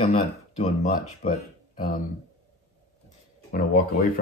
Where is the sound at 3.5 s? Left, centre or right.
Left.